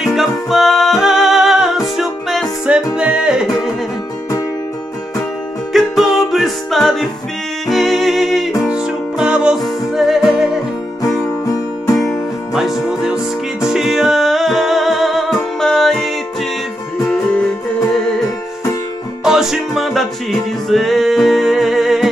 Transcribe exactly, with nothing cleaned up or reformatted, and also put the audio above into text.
Fica fácil perceber que tudo está difícil pra você, mas o Deus que te ama e te vê hoje manda te dizer.